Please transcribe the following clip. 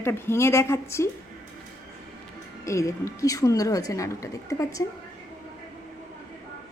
একটা ভেঙে দেখাচ্ছি। এই দেখুন কি সুন্দর হয়েছে নাড়ুটা, দেখতে পাচ্ছেন?